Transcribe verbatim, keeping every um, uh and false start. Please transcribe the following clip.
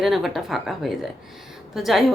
রান্নাঘরটা ফাঁকা হয়ে যায়। তো যাই হোক।